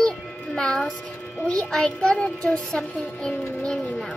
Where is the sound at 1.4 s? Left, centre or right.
Centre.